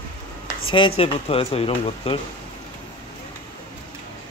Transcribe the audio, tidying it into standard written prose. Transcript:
세제부터 해서 이런 것들.